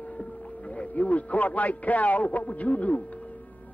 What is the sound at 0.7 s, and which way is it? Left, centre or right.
A man's voice, left.